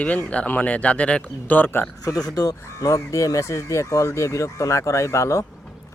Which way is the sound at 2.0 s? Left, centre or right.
Left.